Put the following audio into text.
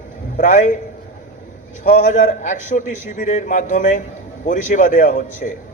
প্রায় 6100টি শিবিরের মাধ্যমে পরিষেবা দেওয়া হচ্ছে।